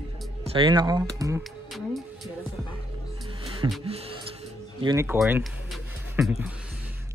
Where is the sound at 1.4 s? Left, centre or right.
Centre.